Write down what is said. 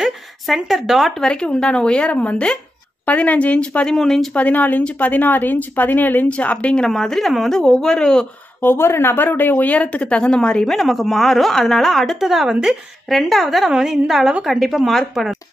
Centre dot வரைக்கும் உண்டான உயரம் வந்து 15 inch, 13 inch, 14 inch, 16 inch, 17 inch அப்படிங்கிற மாதிரி நம்ம வந்து ஒவ்வொரு நபருடைய உயரத்துக்கு தகுந்த மாதிரியுமே நமக்கு மாறும். அதனால அடுத்ததாக வந்து ரெண்டாவதாக நம்ம வந்து இந்த அளவு கண்டிப்பாக மார்க் பண்ணணும்.